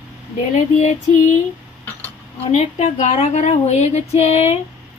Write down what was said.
ঢেলে দিয়েছি, অনেকটা গাড়া গাড়া হয়ে গেছে।